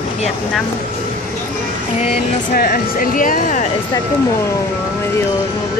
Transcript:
Vietnam. El día está como medio nublado.